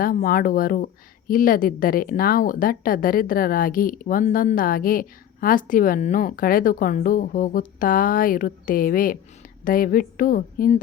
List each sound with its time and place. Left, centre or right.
0.0 s speech: left